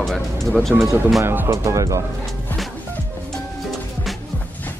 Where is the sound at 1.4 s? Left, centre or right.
Right.